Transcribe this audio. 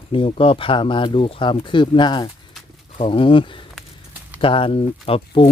นิวก็พามาดูความคืบหน้า ของ การปรับปรุง